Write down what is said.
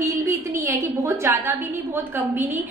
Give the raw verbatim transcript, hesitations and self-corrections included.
Feel भी इतनी है कि बहुत ज्यादा भी नहीं, बहुत कम भी नहीं।